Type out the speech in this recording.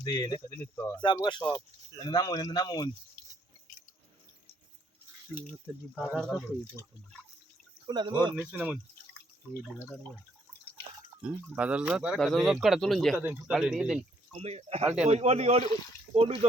দিন একটা দিলি তো। যাবো সব। নামুন নামুন। বাজার নিচে নামুন। বাজার জাত কটা তুলুন যে বালতি দিন, বালতি। ওলি ওলি ওলি।